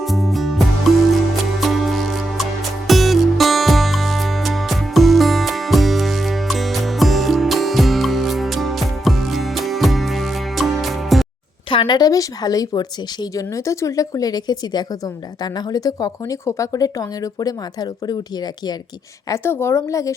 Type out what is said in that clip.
ঠান্ডাটা বেশ ভালোই পড়ছে, সেই জন্যই তো চুলটা খুলে রেখেছি দেখো তোমরা, তা না হলে তো কখনই খোপা করে টঙের ওপরে মাথার ওপরে উঠিয়ে রাখি আর কি। এত গরম লাগে।